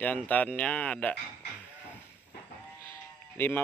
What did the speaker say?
Jantannya ada 5.